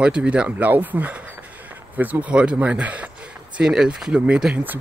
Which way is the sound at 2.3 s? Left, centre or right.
Right.